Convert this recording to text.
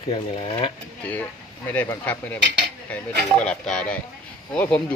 เครื่องนี่แหละ ถือไม่ได้บังคับไม่ได้บังคับ ใครไม่ดูก็หลับตาได้ โอ้ยผมอยู่